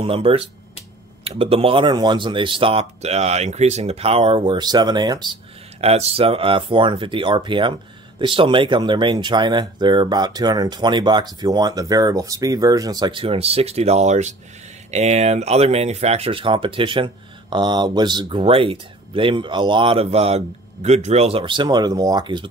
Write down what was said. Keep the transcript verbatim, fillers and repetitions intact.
Numbers. But the modern ones, when they stopped uh, increasing the power, were seven amps at uh, four hundred fifty R P M. They still make them. They're made in China. They're about two hundred twenty bucks. If you want the variable speed version, it's like two hundred sixty dollars. And other manufacturers' competition uh, was great. They a lot of uh, good drills that were similar to the Milwaukee's, but